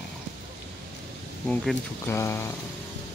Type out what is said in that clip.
Mungkin juga.